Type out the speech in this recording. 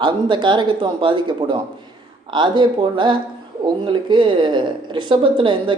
அந்த காரகத்துவம் பாதிக்கப்படும். அதே போல் உங்களுக்கு ரிஷபத்தில் எந்த